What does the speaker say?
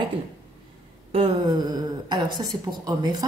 Règles. Alors ça c'est pour hommes et femmes.